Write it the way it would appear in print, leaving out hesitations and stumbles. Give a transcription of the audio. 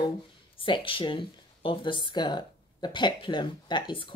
Section of the skirt, the peplum that is called.